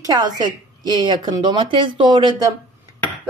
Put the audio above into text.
Kaseye yakın domates doğradım.